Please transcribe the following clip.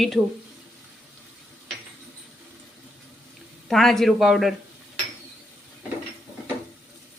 મીઠું, ધાણા જીરું પાવડર.